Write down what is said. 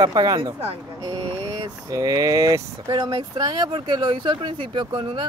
Está apagando. Eso. Eso. Pero me extraña porque lo hizo al principio con una.